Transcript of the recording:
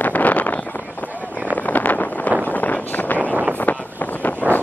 Training my 5-year-olds.